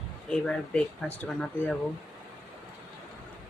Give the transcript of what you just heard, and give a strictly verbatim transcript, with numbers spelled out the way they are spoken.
এবার ব্রেকফাস্ট বানাতে যাব।